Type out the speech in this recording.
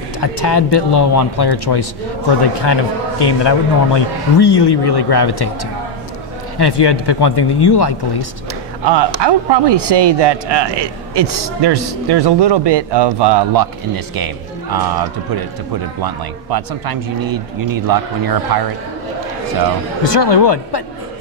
A tad bit low on player choice for the kind of game that I would normally really, really gravitate to. And if you had to pick one thing that you like the least? I would probably say that there's a little bit of luck in this game, to put it bluntly. But sometimes you need luck when you're a pirate. So you certainly would. But